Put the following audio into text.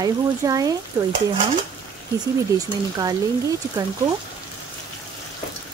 हो जाए तो इसे हम किसी भी डिश में निकाल लेंगे चिकन को।